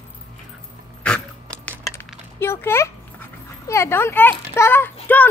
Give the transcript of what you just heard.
You okay? Yeah, don't eat, Bella. Don't.